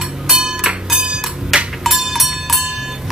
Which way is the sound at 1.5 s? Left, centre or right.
Centre.